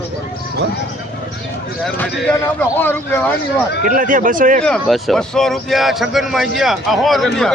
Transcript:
બીજાના આપણે 100 રૂપિયા વાની વાત. કેટલા થયા? 201. 200. 200 રૂપિયા છગનમાં ગયા. આ 100 રૂપિયા.